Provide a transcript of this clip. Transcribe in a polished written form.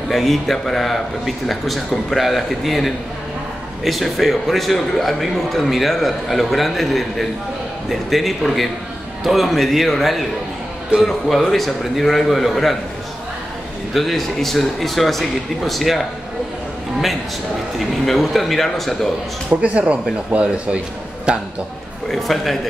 La guita para, viste, las cosas compradas que tienen. Eso es feo. Por eso yo creo, a mí me gusta admirar a los grandes del tenis, porque todos me dieron algo a mí. Todos los jugadores aprendieron algo de los grandes. Entonces eso hace que el tipo sea inmenso, ¿viste? Y me gusta admirarlos a todos. ¿Por qué se rompen los jugadores hoy tanto? Falta de